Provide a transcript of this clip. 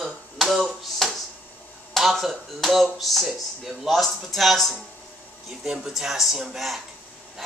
Alkalosis. Alkalosis. They've lost the potassium. Give them potassium back.